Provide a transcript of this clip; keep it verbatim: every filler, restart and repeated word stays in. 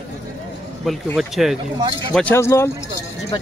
बल्कि बच्चा है जी। बच्चा इस नाल?